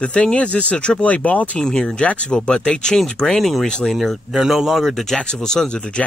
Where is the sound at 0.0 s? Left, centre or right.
Left.